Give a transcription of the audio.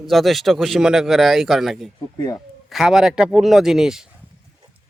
যথেষ্ট খুশি মনে করে এই করে নাকি। খাবার একটা পূর্ণ জিনিস।